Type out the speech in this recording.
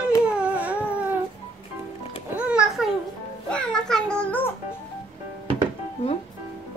Lu makan, ya makan dulu.